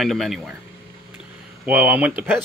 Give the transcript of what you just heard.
Them anywhere. Well, I went to Pet